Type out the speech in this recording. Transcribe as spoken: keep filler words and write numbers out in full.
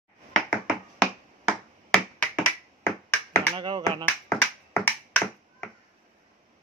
गाना गाओ गाना।